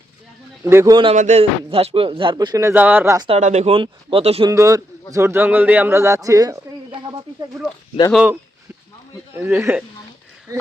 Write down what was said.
দেখুন আমাদের ঝাড়পুষ্করিণী যাওয়ার রাস্তাটা দেখুন কত সুন্দর, ঝোড় জঙ্গল দিয়ে আমরা যাচ্ছি। দেখো এই যে।